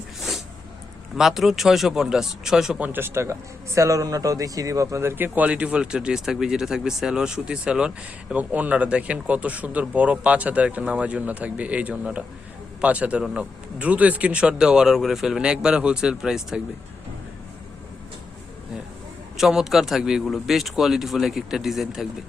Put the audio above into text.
মাত্র 650, 650 টাকা। স্যালোয়ার ওড়নাটাও দেখিয়ে দিব আপনাদেরকে। কোয়ালিটিফুল একটা ড্রেস থাকবে, যেটা থাকবে স্যালোয়ার, সুতি স্যালোয়ার। এবং ওড়নাটা দেখেন কত সুন্দর, বড় 5 হাতের একটা নামাজি ওড়না থাকবে। এই যে ওড়নাটা 5 হাতের ওড়না। দ্রুত স্ক্রিনশট দিয়ে অর্ডার করে ফেলবেন, একবারে হোলসেল প্রাইস থাকবে। হ্যাঁ, চমৎকার থাকবে এগুলো, বেস্ট কোয়ালিটিফুল এক একটা ডিজাইন থাকবে।